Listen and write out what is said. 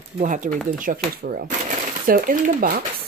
We'll have to read the instructions for real. So in the box,